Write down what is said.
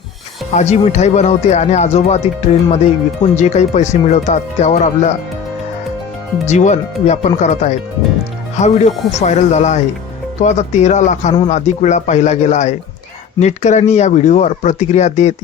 आजी मिठाई बनवते आणि आजोबा ती ट्रेनमध्ये विकून जे काही पैसे मिळवतात त्यावर आपलं जीवन व्यापन करत आहेत. हा व्हिडिओ खूप व्हायरल झाला आहे. तो आता 13 लाखांहून अधिक वेळा पाहिला गेला आहे. नेटकऱ्यांनी या व्हिडिओवर प्रतिक्रिया देत.